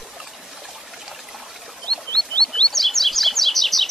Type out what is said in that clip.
(no speech)